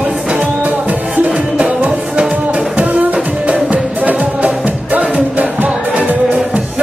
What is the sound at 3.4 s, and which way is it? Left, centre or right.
Music, right.